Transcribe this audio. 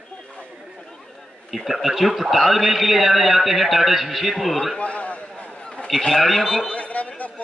एक अचूक तालमेल के लिए जाने जाते हैं टाटा जमशेदपुर के खिलाड़ियों को।